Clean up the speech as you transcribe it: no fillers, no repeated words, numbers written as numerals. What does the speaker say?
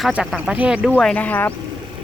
เข้าจากต่างประเทศด้วยนะครับ